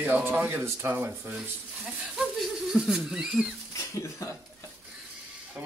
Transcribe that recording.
Yeah, I'll try and get his tail in first. Come